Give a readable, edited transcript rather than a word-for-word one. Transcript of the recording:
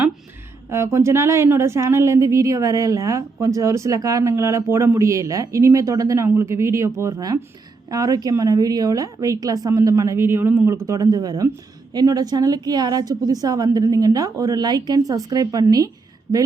கொஞ்ச நாளாக என்னோடய சேனல்லேருந்து வீடியோ வரையலை, கொஞ்சம் ஒரு சில காரணங்களால் போட முடியலை. இனிமேல் தொடர்ந்து நான் உங்களுக்கு வீடியோ போடுறேன். ஆரோக்கியமான வீடியோவில் வெயிட் லாஸ் சம்மந்தமான வீடியோவிலும் உங்களுக்கு தொடர்ந்து வரும். என்னோடய சேனலுக்கு யாராச்சும் புதுசாக வந்திருந்தீங்கன்னா ஒரு like and subscribe பண்ணி பெல்.